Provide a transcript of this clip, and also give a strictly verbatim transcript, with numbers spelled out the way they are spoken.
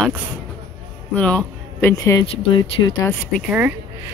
Little vintage Bluetooth uh, speaker.